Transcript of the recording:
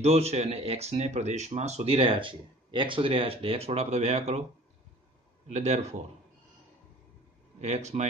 છે અને એક્સને પ્રદેશમાં શોધી રહ્યા છીએ. એક્સ શોધી રહ્યા છીએ એટલે એક્સ વાળા બધા ભેગા કરો. એટલે therefore x.